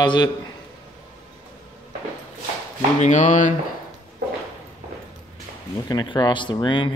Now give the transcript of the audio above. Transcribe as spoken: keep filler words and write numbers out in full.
Closet. Moving on, looking across the room.